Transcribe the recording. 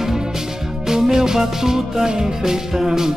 Do meu batuta enfeitando.